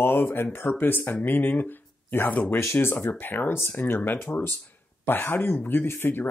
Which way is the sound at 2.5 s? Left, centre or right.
Left.